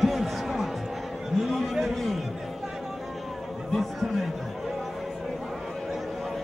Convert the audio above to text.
Dave Scott leading the way this time.